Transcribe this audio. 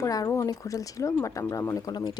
পর আরও অনেক হোটেল ছিল, বাট আমরা মনে করলাম এটা।